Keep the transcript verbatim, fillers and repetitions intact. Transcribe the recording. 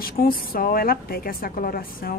Com o sol ela pega essa coloração.